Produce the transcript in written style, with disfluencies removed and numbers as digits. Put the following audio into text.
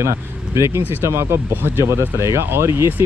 ना, braking system आपका बहुत ज़बरदस्त रहेगा। और ये सिर्फ